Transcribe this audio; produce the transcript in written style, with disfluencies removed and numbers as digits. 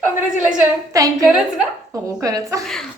Congratulation. Thank you. खरंच ना? हो, खरंच.